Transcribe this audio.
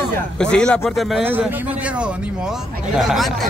Pues sí, la puerta de emergencia. Mismo viejo, ni modo. Aquí.